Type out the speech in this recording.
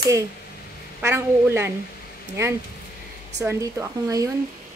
Kasi parang uulan. Yan. So, andito ako ngayon.